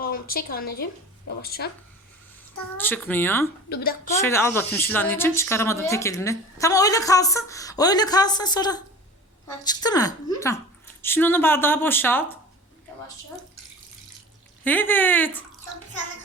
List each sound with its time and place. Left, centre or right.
0.0 s a woman's voice: left
2.7 s speech: centre
3.7 s a woman's voice: left
4.2 s speech: centre
14.6 s speech: centre